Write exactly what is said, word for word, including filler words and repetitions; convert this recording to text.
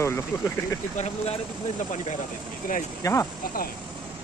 एक बार हम लोग आ रहे थे, इतना इतना पानी बह रहा था इसमें, इतना ही। यहाँ। हाँ।